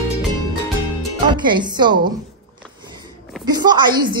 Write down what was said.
Okay, so before I use